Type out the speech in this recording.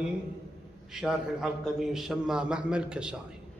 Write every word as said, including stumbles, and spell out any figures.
شارع العلقمي يسمى معمل كسائي.